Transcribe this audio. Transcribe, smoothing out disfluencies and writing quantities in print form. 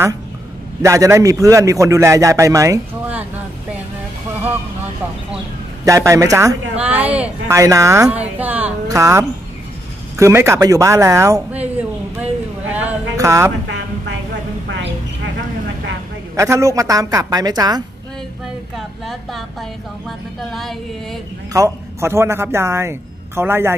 ยายจะได้มีเพื่อนมีคนดูแลยายไปไหม เขาว่านอนเตียงแล้วคนห้องนอนสองคน ยายไปไหมจ๊ะ ไป ไปนะ ไปค่ะ ครับ คือไม่กลับไปอยู่บ้านแล้ว ไม่อยู่ไม่อยู่แล้ว ครับ มาตามไปก็ต้องไป ถ้าเขาไม่มาตามก็อยู่ แล้วถ้าลูกมาตามกลับไปไหมจ๊ะ ไม่ไปกลับแล้วตามไป2 วันมันก็ไล่เอง เขาขอโทษนะครับยาย เขาไล่ยาย